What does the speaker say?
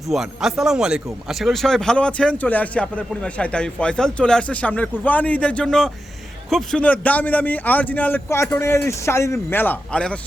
One, আসসালামু আলাইকুম। আশা করি সবাই ভালো আছেন। চলে আসছি আপনাদের পরিবার সাথে, আমি ফয়সাল। চলে আসছে সামনের কুরবানি ঈদের জন্য খুব সুন্দর দামি দামি অরিজিনাল কটনের শাড়ির মেলা। আর এত